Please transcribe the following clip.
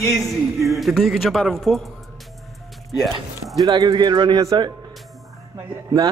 Easy, dude. Do you think you could jump out of a pool? Yeah. You're not going to get a running head start? Not yet. Nah?